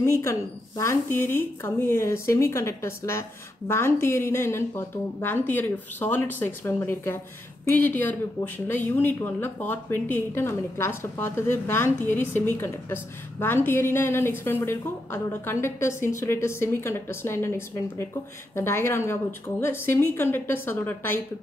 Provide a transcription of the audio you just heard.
Band theory semi கண்டக்டர்ஸில் pant தியரினா என்னென்னு பார்த்தோம். Band theory of solids explain பண்ணியிருக்கேன். பிஜிடிஆர்பி போர்ஷனில் யூனிட் 1ல் பார்ட் 28 நம்ம இன்னைக்கு கிளாஸில் பார்த்தது band theory semi conductors. Band தியரினா என்னென்னு எக்ஸ்பிளைன் பண்ணியிருக்கோம். அதோட conductors, insulators, semi கண்டக்டர்ஸ்னால் என்னென்னு எக்ஸ்பிளைன் பண்ணியிருக்கோம். இந்த டயக்ராம் ஞாபகம் வச்சுக்கோங்க. செமி கண்டக்டர்ஸ் அதோட டைப்.